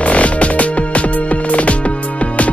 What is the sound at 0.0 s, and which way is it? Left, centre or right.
Music, left.